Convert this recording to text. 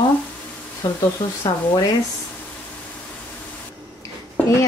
Soltó sus sabores. Y